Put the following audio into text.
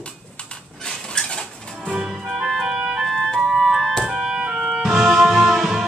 (no speech)